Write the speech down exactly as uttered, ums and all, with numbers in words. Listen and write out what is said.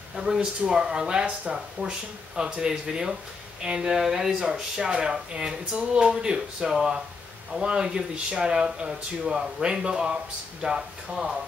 That brings us to our, our last uh, portion of today's video, and uh, that is our shout out, and it's a little overdue, so uh, I want to give the shout out uh, to uh, rainbow ops dot com.